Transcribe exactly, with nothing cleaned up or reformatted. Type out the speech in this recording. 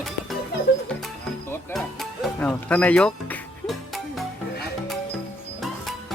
ตดนะ เอาท่านนายก